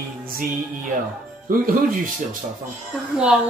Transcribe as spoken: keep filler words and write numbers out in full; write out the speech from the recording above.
Z E L. Who who'd you steal stuff from? Huawei.